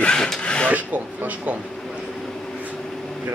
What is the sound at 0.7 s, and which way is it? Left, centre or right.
Speech, right.